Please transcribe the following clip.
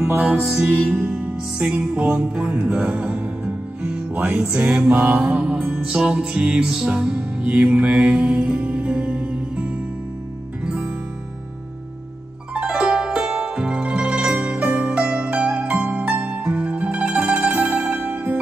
眸似星光般亮，為這晚裝添上艷美。